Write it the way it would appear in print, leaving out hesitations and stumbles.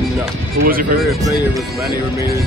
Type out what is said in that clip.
No. Who was your favorite player? Was Manny Ramirez.